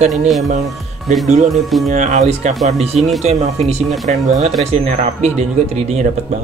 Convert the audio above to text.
Kan ini emang dari dulu nih punya alis Kevlar di sini tuh emang finishingnya keren banget, resinnya rapih dan juga 3D-nya dapat banget.